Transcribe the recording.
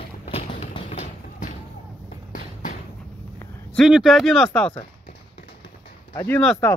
Синий, ты один остался. Один остался.